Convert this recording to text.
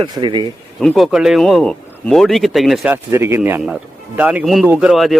Sir ఇది? ఇంకొకళ్ళేమో మోడీకి తగిన శాస్తి జరిగింది అన్నారు. దానికి ముందు ఉగ్రవాది.